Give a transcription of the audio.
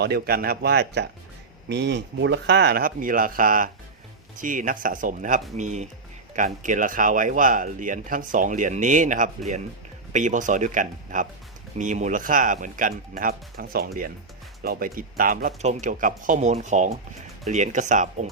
เดียวกันนะครับว่าจะ มีมูลค่านะครับ มีราคา ที่นักสะสมนะครับ มีการเกณฑ์ราคาไว้ว่าเหรียญทั้ง2เหรียญนี้นะครับ เหรียญปีพศเดียวกันนะครับ มีมูลค่าเหมือนกันนะครับ ทั้ง2เหรียญเราไปติดตามรับชมเกี่ยวกับข้อมูลของเหรียญกระสาบองค์